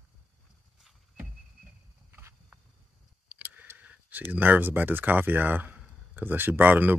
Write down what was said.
She's nervous about this coffee, y'all, because she brought a new